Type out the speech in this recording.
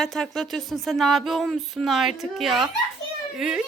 Taklatıyorsun sen, abi olmuşsun artık ya. 3.